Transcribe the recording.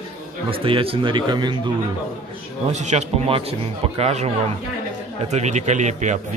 Настоятельно рекомендую. Ну а сейчас по максимуму покажем вам это великолепие.